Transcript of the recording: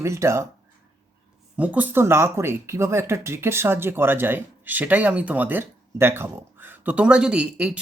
টেবিলটা মুখস্থ না করে কিভাবে একটা ট্রিকের সাহায্যে করা যায় সেটাই আমি তোমাদের দেখাবো। তো তোমরা যদি এই